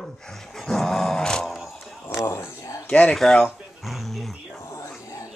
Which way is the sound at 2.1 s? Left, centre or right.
Left.